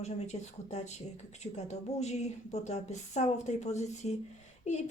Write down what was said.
Możemy dziecku dać kciuka do buzi, bo to aby ssało w tej pozycji i